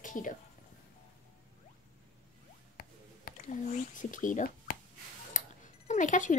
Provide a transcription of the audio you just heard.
Cicada. Hello, cicada. I'm gonna catch you.